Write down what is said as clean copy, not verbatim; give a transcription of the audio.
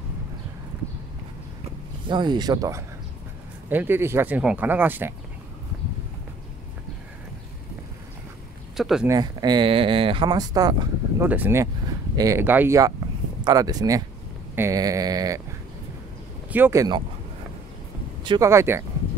よいしょと。NTT 東日本神奈川支店。ちょっとですね、ハマスタのですね、外野からですね、崎陽軒の中華街店。